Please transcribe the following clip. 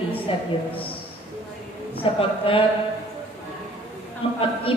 Sa Diyos. Sapagkat ang pag-ibig